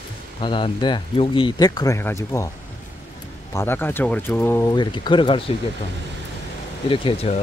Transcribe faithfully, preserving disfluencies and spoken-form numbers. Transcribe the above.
바다인데 여기 데크로 해가지고 바닷가 쪽으로 쭉 이렇게 걸어갈 수 있게끔 이렇게 저.